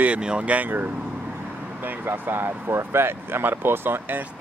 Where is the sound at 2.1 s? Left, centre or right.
Right.